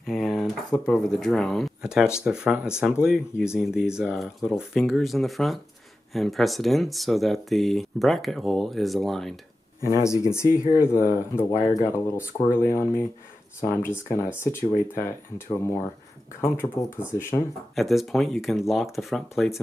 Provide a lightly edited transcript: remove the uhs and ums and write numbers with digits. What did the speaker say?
And flip over the drone. Attach the front assembly using these little fingers in the front and press it in so that the bracket hole is aligned. And as you can see here, the wire got a little squirrely on me, so I'm just gonna situate that into a more comfortable position. At this point, you can lock the front plates.